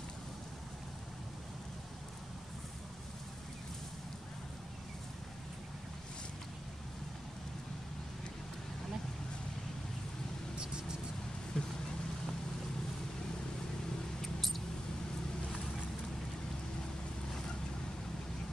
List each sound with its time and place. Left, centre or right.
11.6 s vehicle: left
14.2 s mouse: centre